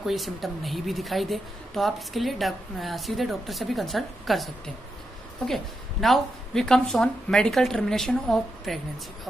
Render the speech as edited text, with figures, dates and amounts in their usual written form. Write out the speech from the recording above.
ये सिम्टम नहीं भी दिखाई दे, तो आप इसके लिए सीधे डॉक्टर से भी कंसल्ट कर सकते हैं। Okay, now we comes on medical termination of pregnancy.